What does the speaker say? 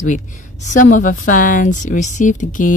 With some of her fans received gifts.